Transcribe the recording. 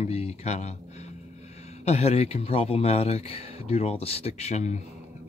Be kind of a headache and problematic due to all the stiction.